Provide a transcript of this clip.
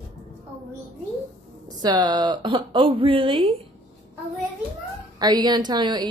Oh, really? So, oh really? Oh, really, Mom? Are you going to tell me what you